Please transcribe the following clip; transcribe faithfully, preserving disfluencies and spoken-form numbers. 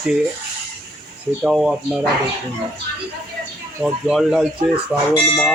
সেটাও আপনারা দেখুন। সব জল ঢালছে শ্রাবণ মাস।